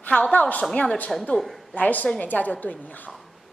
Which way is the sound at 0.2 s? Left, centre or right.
Left.